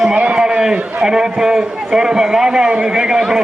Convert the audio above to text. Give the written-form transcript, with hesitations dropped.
மலர் மாலையை அணிவித்து கௌரவ ராதா அவர்கள் கேட்கலாம்.